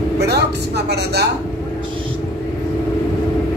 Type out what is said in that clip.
Próxima parada.